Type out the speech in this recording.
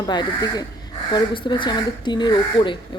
বাইরের দিকে, পরে বুঝতে পারছি আমাদের টিনের ওপরে।